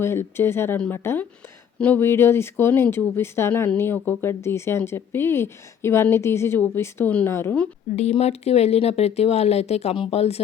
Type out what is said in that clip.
Help చేశారనమాట. నువ్వు video తీసుకో, నేను చూపిస్తాను అన్నీ ఒక్కొక్కటి తీసి అని చెప్పి ఇవన్నీ తీసి చూపిస్తూ ఉన్నారు. డీమార్ట్కి వెళ్ళిన ప్రతి వాళ్ళైతే కంపల్సరీ.